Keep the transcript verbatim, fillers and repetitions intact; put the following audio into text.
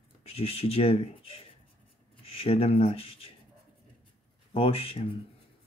trzydzieści dziewięć, siedemnaście, osiem.